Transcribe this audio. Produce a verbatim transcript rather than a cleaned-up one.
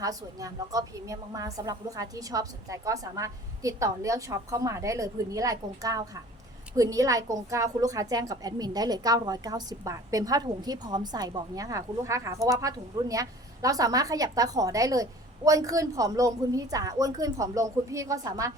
สวยงามแล้วก็พรีเมียมมากๆสำหรับคุณลูกค้าที่ชอบสนใจก็สามารถติดต่อเลือกช็อปเข้ามาได้เลยผืนนี้ลายกงเก้าค่ะ ผืนนี้ลายกงเก้าคุณลูกค้าแจ้งกับแอดมินได้เลย เก้าร้อยเก้าสิบ บาท เป็นผ้าถุงที่พร้อมใส่บอกเนี้ยค่ะ คุณลูกค้าค่ะเพราะว่าผ้าถุงรุ่นเนี้ยเราสามารถขยับตะขอได้เลยอ้วนขึ้นผอมลงคุณพี่จ๋าอ้วนขึ้นผอมลงคุณพี่ก็สามารถ